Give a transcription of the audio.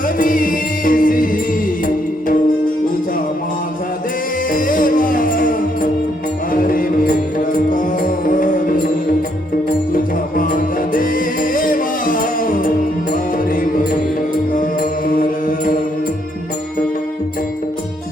तुझा माझा देवा अरे वैरकार, तुझा माझा देवा अरे वैरकार.